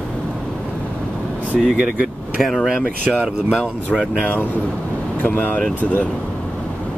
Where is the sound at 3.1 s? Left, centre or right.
Centre.